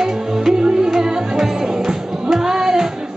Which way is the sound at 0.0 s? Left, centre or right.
Centre.